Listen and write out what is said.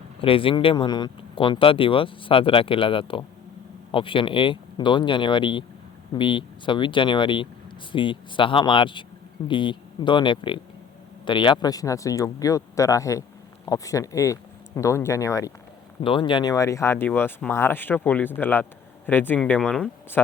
Raising day म्हणून कोणता दिवस साजरा केला जातो? Option A 2 January, B 26 January, C 6 March, D 2 April. तर या प्रश्नाचं योग्य उत्तर आहे ऑप्शन ए 2 जानेवारी. 2 जानेवारी हा दिवस महाराष्ट्र पोलीस दलात रेझिंग डे म्हणून.